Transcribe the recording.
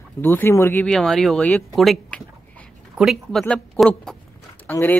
दूसरी मुर्गी भी हमारी हो गई है कुड़िक। कुड़िक मतलब कुड़ुक, अंग्रेजी।